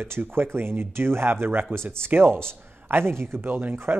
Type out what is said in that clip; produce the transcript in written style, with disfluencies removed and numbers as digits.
Too quickly and you do have the requisite skills, I think you could build an incredible